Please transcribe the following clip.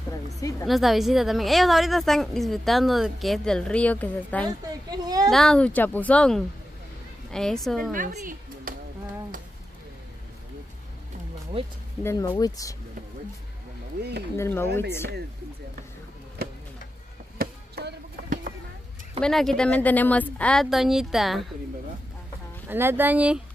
Nuestra visita también. Ellos ahorita están disfrutando de que es del río, que se están dando su chapuzón. Eso es. Del Mawich. Del Mawich. Bueno, aquí también tenemos a Toñita. Hola, Toñi.